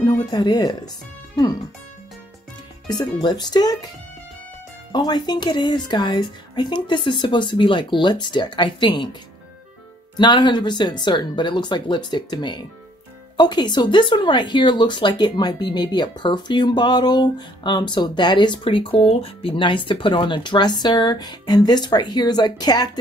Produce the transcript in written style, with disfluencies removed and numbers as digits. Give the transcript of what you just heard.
Know what that is. Is it lipstick? Oh, I think it is, guys. I think this is supposed to be like lipstick, I think. Not 100% certain, but it looks like lipstick to me. Okay, so this one right here looks like it might be maybe a perfume bottle. So that is pretty cool. Be nice to put on a dresser. And this right here is a cactus.